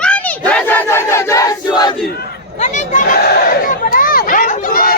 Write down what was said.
जय जय जय जय जय Shivaji.